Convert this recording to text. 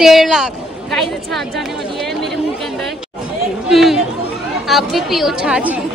1.5 lakh. Guys छाछ जाने वाली है मेरे मुंह के अंदर। आप भी पियो छाछ।